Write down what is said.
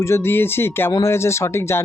পুজো দিয়েছি, কেমন হয়েছে সঠিক জানি।